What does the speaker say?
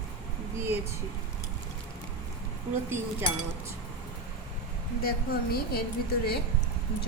দিয়েছি, পুরো 3 চামচ। দেখো আমি এর ভিতরে।